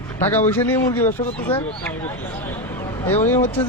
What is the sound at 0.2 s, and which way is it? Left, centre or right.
Speech, centre.